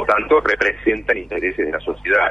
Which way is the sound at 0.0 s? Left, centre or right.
Centre.